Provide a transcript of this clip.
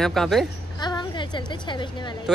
आप कहाँ पे? अब हम घर चलते, 6 बजने वाला है।